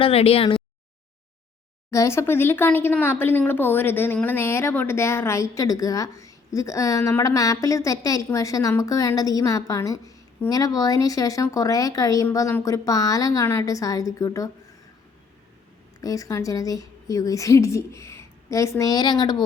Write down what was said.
റെഡിയാണ് ഗൈസ്. അപ്പോൾ ഇതിൽ കാണിക്കുന്ന മാപ്പിൽ നിങ്ങൾ പോകരുത്. നിങ്ങൾ നേരെ പോയിട്ട് ദേ റൈറ്റ് എടുക്കുക. ഇത് നമ്മുടെ മാപ്പിൽ തെറ്റായിരിക്കും, പക്ഷേ നമുക്ക് വേണ്ടത് ഈ മാപ്പാണ്. ഇങ്ങനെ പോയതിന് ശേഷം കുറേ കഴിയുമ്പോൾ നമുക്കൊരു പാലം കാണാനായിട്ട് സാധിക്കും കേട്ടോ ഗൈസ്. കാണിച്ചു തരാം. അയ്യോ ഗൈസ്, ഇടിച്ച്. ഗൈസ്, നേരെ അങ്ങോട്ട്.